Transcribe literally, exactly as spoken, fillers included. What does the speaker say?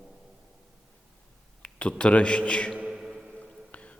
To treść.